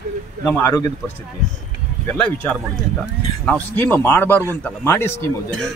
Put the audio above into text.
ನಮ್ಮ ಆರೋಗ್ಯದ ಪರಿಸ್ಥಿತಿ ಏನು, ಇವೆಲ್ಲ ವಿಚಾರ ಮಾಡೋದ್ರಿಂದ ನಾವು ಸ್ಕೀಮ್ ಮಾಡಬಾರ್ದು ಅಂತಲ್ಲ, ಮಾಡಿ ಸ್ಕೀಮು ಜನ.